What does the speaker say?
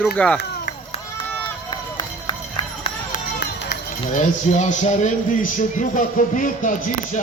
Druga. To jest Joasia Rębiś, druga kobieta dzisiaj.